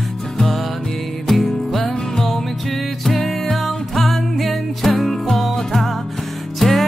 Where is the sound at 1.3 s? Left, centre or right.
Centre.